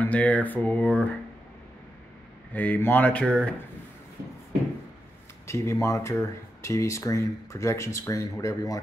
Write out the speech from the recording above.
In there for a monitor, TV monitor, TV screen, projection screen, whatever you want.